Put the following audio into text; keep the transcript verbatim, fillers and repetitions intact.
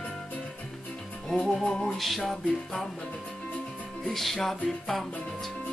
Oh, it shall be permanent. It shall be permanent.